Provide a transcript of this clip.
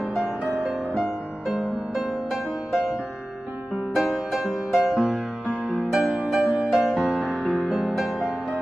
(no speech)